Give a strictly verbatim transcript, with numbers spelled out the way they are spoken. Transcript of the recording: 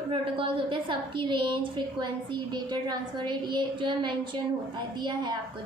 Protocols होते हैं, सबकी range, frequency, data transfer rate, ये जो है मेंशन होता है, दिया है आपको।